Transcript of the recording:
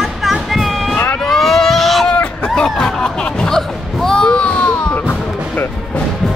Aduh.